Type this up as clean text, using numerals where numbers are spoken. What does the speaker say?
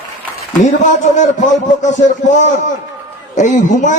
নির্বাচনের ফল প্রকাশের পর এই হুমায়ুন।